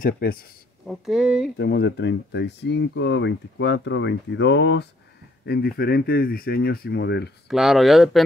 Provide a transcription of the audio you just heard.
Pesos. Ok. Tenemos de 35, 24, 22, en diferentes diseños y modelos. Claro, ya depende.